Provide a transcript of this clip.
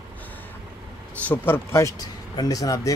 Super first condition आप देख।